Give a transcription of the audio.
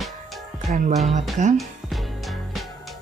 Keren banget kan?